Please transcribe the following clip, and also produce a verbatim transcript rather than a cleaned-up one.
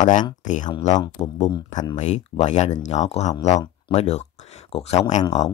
Đáng thì Hồng Loan, Bùm Bum, Thành Mỹ và gia đình nhỏ của Hồng Loan mới được cuộc sống an ổn.